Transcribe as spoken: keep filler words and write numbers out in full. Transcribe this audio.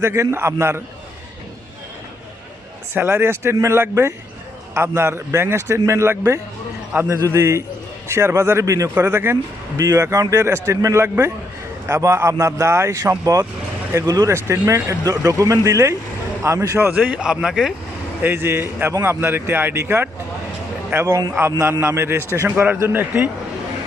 থাকেন, আপনার salary statement লাগবে, আপনার ব্যাংক স্টেটমেন্ট লাগবে। আপনি যদি শেয়ার বাজারে বিনিয়োগ করে থাকেন, বিও অ্যাকাউন্টের স্টেটমেন্ট লাগবে এবং আপনার দায় সম্পদ এগুলোর স্টেটমেন্ট ডকুমেন্ট দিলেই আমি সহজেই আপনাকে এই যে, এবং আপনার একটি আইডি কার্ড এবং আপনার নামে রেজিস্ট্রেশন করার জন্য একটি।